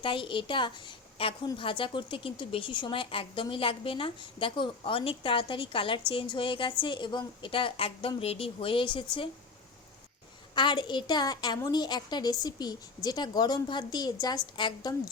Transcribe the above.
তাই এটা এখন ভাজা করতে কিন্তু বেশি সময় একদমই লাগবে না। দেখো অনেক তাড়াতাড়ি কালার চেঞ্জ হয়ে গেছে এবং এটা একদম রেডি হয়ে এসেছে। আর এটা এমনই একটা রেসিপি যেটা গরম ভাত দিয়ে জাস্ট একদম।